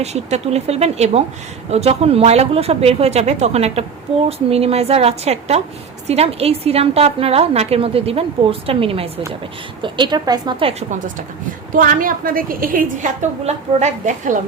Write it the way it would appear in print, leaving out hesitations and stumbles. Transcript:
শীটটা তুলে ফেলবেন এবং যখন ময়লাগুলো সব বের হয়ে যাবে তখন একটা পোর্স মিনিমাইজার আছে একটা সিরাম, এই সিরামটা আপনারা নাকের মধ্যে দিবেন, পোর্সটা মিনিমাইজ হয়ে যাবে। তো এটার প্রাইস মাত্র 150 টাকা। তো আমি আপনাদেরকে এই যে এতগুলা প্রোডাক্ট দেখালাম,